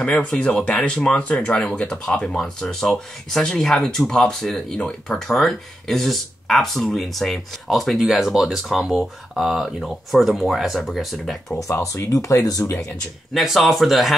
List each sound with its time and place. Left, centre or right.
0.2 s speech: centre
11.8 s speech: left
13.3 s speech: centre